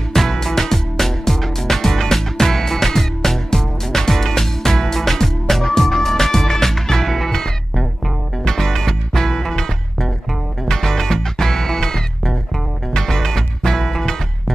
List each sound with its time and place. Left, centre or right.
0.1 s music: centre
8.5 s music: centre